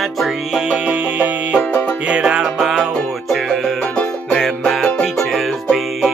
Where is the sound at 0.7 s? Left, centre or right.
Right.